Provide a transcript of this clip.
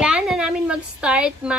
Kailangan na namin mag-start.